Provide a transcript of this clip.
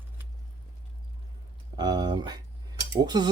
옥수수.